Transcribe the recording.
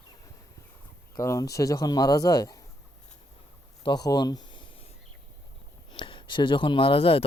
কারণ সে যখন মারা যায় তখন।